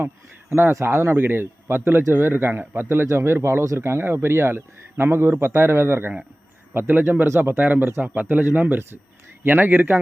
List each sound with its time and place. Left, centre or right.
0.7 s speech: right